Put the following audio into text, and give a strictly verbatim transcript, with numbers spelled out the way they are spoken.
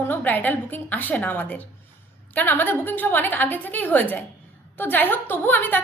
কোনো bridal booking আসে না আমাদের, কারণ আমাদের বুকিং সব অনেক আগে থেকেই হয়ে যায়। তো যাই হোক, তবুও আমি তাকে।